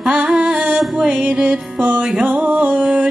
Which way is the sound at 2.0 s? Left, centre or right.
Centre.